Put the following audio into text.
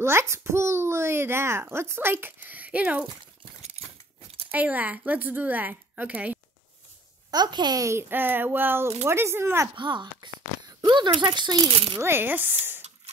Let's pull it out. Let's, like, you know, hey, let's do that. Okay. Okay, well, what is in that box? Ooh, there's actually this.